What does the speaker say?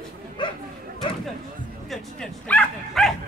Touch, touch, touch, touch, touch.